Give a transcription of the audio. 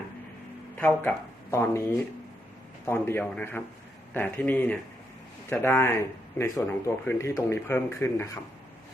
เท่ากับตอนนี้ ตอนเดียวนะครับ แต่ที่นี่เนี่ย จะได้ในส่วนของตัวพื้นที่ตรงนี้เพิ่มขึ้นนะครับ